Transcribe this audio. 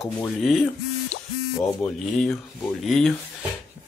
Com bolinho. Ó o bolinho, bolinho.